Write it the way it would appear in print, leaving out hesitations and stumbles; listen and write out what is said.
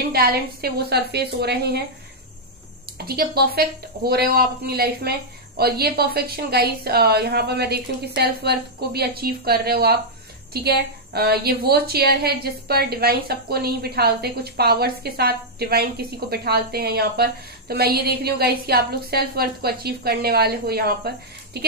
Talents थे वो surface हो रहे हैं, ठीक है। परफेक्ट हो रहे हो आप अपनी लाइफ में, और ये परफेक्शन गाइस यहाँ पर मैं देख रही हूँ कि सेल्फ वर्थ को भी अचीव कर रहे हो आप, ठीक है। ये वो चेयर है जिस पर डिवाइन सबको नहीं बिठालते, कुछ पावर्स के साथ डिवाइन किसी को बिठालते हैं यहाँ पर। तो मैं ये देख रही हूँ गाइस कि आप लोग सेल्फ वर्थ को अचीव करने वाले हो यहाँ पर, ठीक है।